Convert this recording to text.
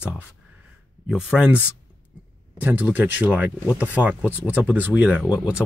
Off. Your friends tend to look at you like, what the fuck? What's up with this weirdo? What's up?